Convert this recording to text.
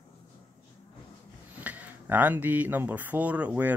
عندي number 4، where.